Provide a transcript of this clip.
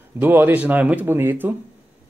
Do original é muito bonito.